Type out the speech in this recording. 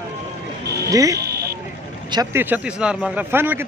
जी 36-36 हज़ार मांग रहा है। फाइनल।